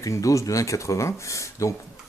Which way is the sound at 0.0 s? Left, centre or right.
Left.